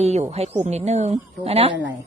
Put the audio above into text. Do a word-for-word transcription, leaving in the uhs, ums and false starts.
อยู่ให้คุมนิดนึง นะ อะไร